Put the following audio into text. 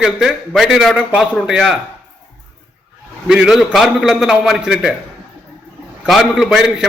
వెళ్తే బయటికి రావడానికి పాసులు ఉంటాయా? మీరు ఈరోజు కార్మికులందరినీ అవమానించినట్టే. కార్మికులు బహిరంగ.